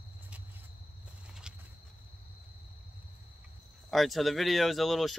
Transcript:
All right, so the video is a little short.